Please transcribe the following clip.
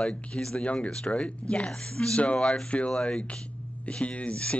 Like, he's the youngest, right? Yes. So I feel like he seems